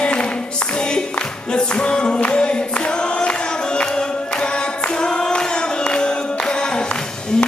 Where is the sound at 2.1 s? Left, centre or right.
Left.